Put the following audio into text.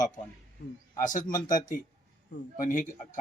आपण असंच म्हणतात ती. पण हे.